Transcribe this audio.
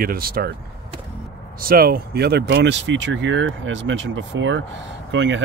Get it a start. So the other bonus feature here, as mentioned before, going ahead.